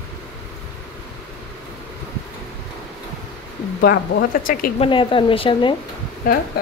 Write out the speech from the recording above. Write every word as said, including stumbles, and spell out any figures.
वाह, बहुत अच्छा केक बनाया था अन्वेषा ने। हाँ।